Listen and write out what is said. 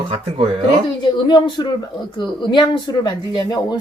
같은 거예요. 그래도 이제 음양수를 만들려면.